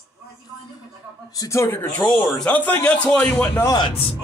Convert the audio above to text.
She took your controllers. I think that's why you went nuts.